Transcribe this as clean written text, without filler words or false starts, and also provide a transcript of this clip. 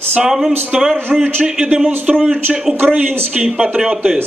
Самим стверджуючи і демонструючи український патріотизм.